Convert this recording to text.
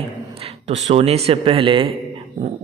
तो सोने से पहले।